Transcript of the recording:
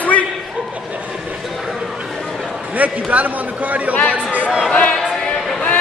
Sweep. Nick, you got him on the cardio, buddy. Relax.